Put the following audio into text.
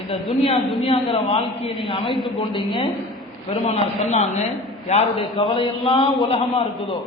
இந்த துன்யாங்கிற வாழ்க்கையை நீங்க அமைத்து கொண்டீங்க. பெருமானார் சொன்னாங்க, யாருடைய கவலையெல்லாம் உலகமா இருக்குதோ.